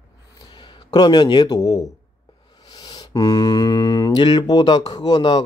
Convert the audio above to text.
그러면 얘도 1보다 크거나.